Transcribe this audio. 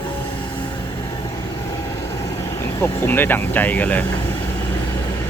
มันควบคุมได้ดั่งใจกันเลย